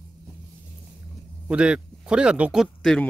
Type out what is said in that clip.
で、これが残っているも